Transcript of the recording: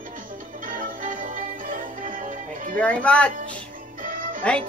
Thank you very much. Thank